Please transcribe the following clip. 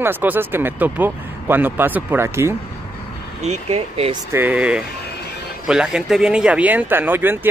Cosas que me topo cuando paso por aquí y que pues la gente viene y avienta, ¿no? Yo entiendo.